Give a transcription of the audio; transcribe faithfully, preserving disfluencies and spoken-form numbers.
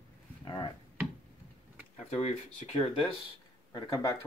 All right. After we've secured this, we're gonna come back to